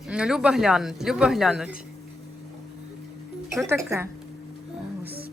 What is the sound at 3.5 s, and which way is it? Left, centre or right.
Speech, centre.